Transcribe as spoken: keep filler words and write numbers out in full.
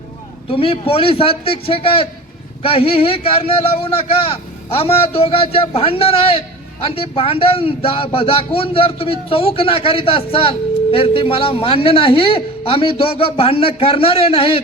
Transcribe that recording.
तुम्ही पोलीस अधीक्षक आहेत, काहीही कारण लावू नका. आम्हा दोघांचे भांडण आहेत आणि ती भांडण दा- दाखवून जर तुम्ही चौक नाकारीत असाल तर ती मला मान्य नाही. आम्ही दोघं भांडणं करणारे नाहीत.